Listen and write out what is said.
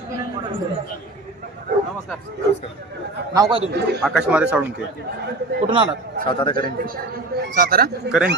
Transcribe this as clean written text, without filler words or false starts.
नमस्कार. नाव काय तुमचं? आकाश मारे साळुंके. कुठून आलात? सातारा करंजी. सातारा. करंजी.